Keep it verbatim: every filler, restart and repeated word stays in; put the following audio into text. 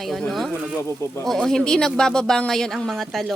Ngayon, no? Hindi po nagbababa. Oo, hindi nagbababa ngayon ang mga talong.